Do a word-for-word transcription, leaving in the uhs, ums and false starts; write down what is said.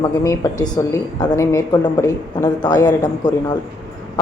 மகிமையைப் பற்றிச் சொல்லி அதனை மேற்கொள்ளும்படி தனது தாயாரிடம் கூறினாள்.